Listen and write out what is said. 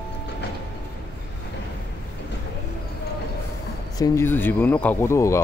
先日自分の過去動画。